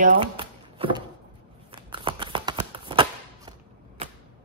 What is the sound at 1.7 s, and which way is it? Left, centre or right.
Shuffling cards, centre.